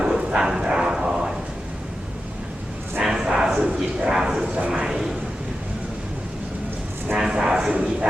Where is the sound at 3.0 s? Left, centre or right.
Centre.